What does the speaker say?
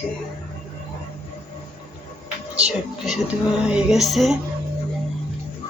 সব কিছু ধোয়া হয়ে গেছে।